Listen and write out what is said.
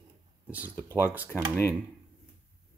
This is the plugs coming in.